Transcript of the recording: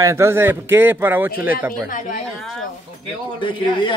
Entonces, ¿qué es para vos chuleta, pues? Describí.